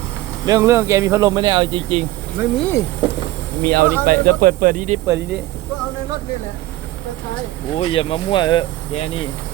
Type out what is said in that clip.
เรื่องแกมีพัดลมไหมเนี่ยเอาจริง ไม่มี ๆมีเอานี่ไปเดี๋ยวเปิดนี่ดิเปิดนี่ดิ ก็เอาในรถนี่แหละไปใช้ โอ้ยอย่ามามั่วเออแกนี่